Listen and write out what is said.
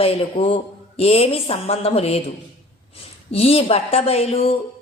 బయలుకు ఏమీ సంబంధము లేదు. ఈ బట్టబయలు.